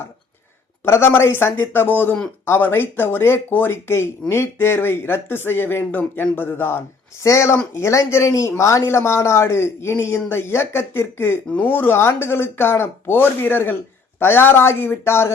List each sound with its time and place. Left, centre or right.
0.9 s speech: left
7.2 s speech: left